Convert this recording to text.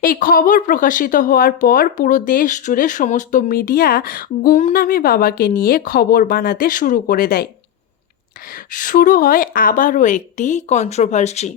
এই খবর প্রকাশিত হওয়ার পর পুরো দেশ জুড়ে সমস্ত মিডিয়া গুমনামি বাবাকে নিয়ে খবর বানাতে শুরু করে দেয়। শুরু হয় আবারও একটি কন্ট্রোভার্সি।